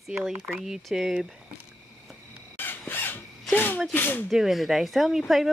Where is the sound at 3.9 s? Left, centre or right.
Left.